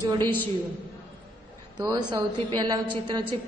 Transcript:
જોડીશું. તો સૌથી પહેલાં ચિત્ર છે.